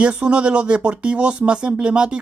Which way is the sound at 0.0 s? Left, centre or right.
Right.